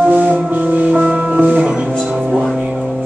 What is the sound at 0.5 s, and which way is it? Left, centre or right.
Music, right.